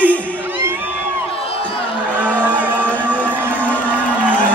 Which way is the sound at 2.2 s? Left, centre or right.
Right.